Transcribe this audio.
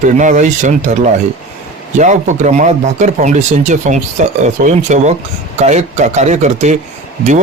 प्रेरणादायी क्षण ठरला आहे. या उपक्रमात भाकर फाउंडेशनचे संस्था स्वयंसेवक, कार्यकर्ते.